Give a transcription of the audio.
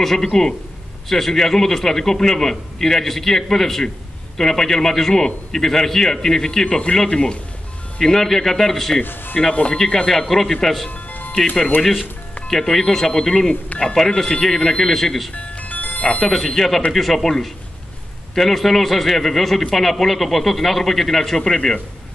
Προσωπικού, σε συνδυασμό με το στρατικό πνεύμα, τη ρεαλιστική εκπαίδευση, τον επαγγελματισμό, την πειθαρχία, την ηθική, το φιλότιμο, την άρτια κατάρτιση, την αποφυγή κάθε ακρότητας και υπερβολής και το ήθος αποτελούν απαραίτητα στοιχεία για την εκτέλεσή της. Αυτά τα στοιχεία θα απαιτήσω από όλους. Τέλος, θέλω να σας διαβεβαιώσω ότι πάνω απ' όλα τοποθετώ την άνθρωπο και την αξιοπρέπεια.